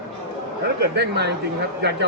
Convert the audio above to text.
แล้วถ้าเกิดเด้งมาจริงๆครับอยากจะ